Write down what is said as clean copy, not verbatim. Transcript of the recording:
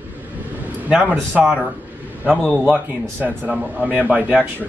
Now I'm going to solder, and I'm a little lucky in the sense that I'm ambidextrous.